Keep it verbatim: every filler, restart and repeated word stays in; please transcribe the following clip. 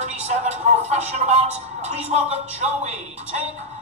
thirty-seven professional bouts. Please welcome Joey Tank.